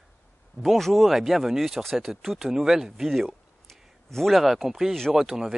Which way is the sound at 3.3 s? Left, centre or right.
Centre.